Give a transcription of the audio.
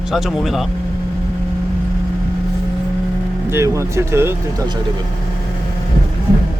4.5m. 이제 요거는 틸트 아주 잘 되고요.